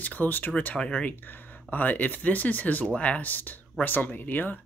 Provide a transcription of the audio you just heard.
He's close to retiring. If this is his last WrestleMania,